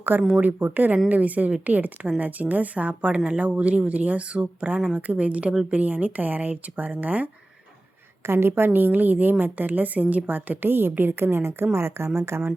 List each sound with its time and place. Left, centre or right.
0.1 s a woman's voice: right
8.3 s a woman's voice: right